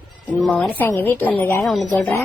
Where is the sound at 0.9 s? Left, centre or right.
Left.